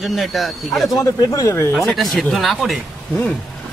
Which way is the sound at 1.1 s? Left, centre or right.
Left.